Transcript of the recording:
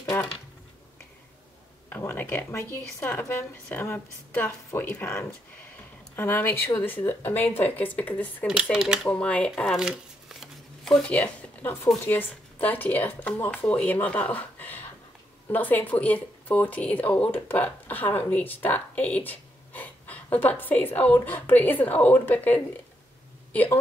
But I want to get my use out of them, so I'm going to stuff £40. And I make sure this is a main focus because this is going to be saving for my 40th, not 40th, 30th. I'm not 40, I'm not that, I'm not saying 40 is old, but I haven't reached that age. I was about to say it's old, but it isn't old because you're